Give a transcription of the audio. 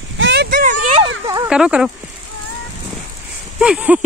करो करो।